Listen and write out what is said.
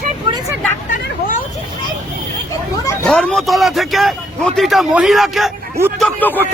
করেছে ডাক্তারের হওয়া উচিত। ধর্মতলা থেকে প্রতিটা মহিলাকে উত্ত্যক্ত করতে।